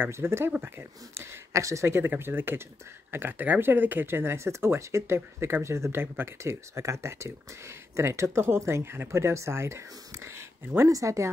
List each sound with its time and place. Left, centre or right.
0.0 s speech: right
0.5 s speech: right
1.1 s speech: right